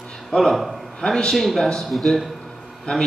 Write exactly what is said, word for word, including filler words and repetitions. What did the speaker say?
حالا همیشه این بحث بوده.